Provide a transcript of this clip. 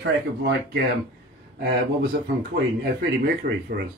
Track of like, what was it from Queen? Freddie Mercury, for instance.